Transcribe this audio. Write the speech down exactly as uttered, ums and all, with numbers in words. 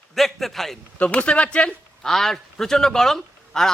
দেখতে থাকেন। তো বুঝতে পারছেন, আর প্রচণ্ড গরম। আর।